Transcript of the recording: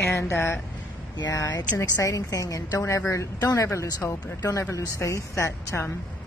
And yeah, it's an exciting thing, and don't ever lose hope. Don't ever lose faith that.